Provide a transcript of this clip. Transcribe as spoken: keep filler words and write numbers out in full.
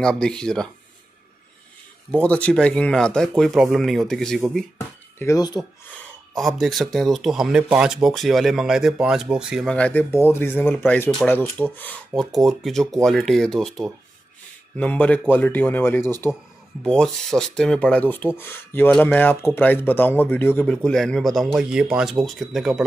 आप देखिए ज़रा, बहुत अच्छी पैकिंग में आता है, कोई प्रॉब्लम नहीं होती किसी को भी। ठीक है दोस्तों, आप देख सकते हैं दोस्तों हमने पांच बॉक्स ये वाले मंगाए थे, पांच बॉक्स ये मंगाए थे, बहुत रीज़नेबल प्राइस पे पड़ा है दोस्तों। और कॉर्क की जो क्वालिटी है दोस्तों, नंबर एक क्वालिटी होने वाली है दोस्तों, बहुत सस्ते में पड़ा है दोस्तों। ये वाला मैं आपको प्राइस बताऊंगा वीडियो के बिल्कुल एंड में बताऊंगा, ये पांच बॉक्स कितने का पड़ा।